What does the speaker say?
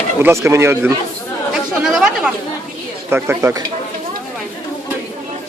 Будь ласка, мені один. Так що, наливати вам? Так.